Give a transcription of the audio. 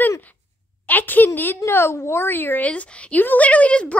An Echidna warrior is. You literally just